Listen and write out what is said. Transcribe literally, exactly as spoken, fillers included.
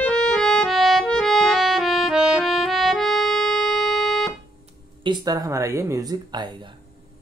इस तरह हमारा ये म्यूजिक आएगा।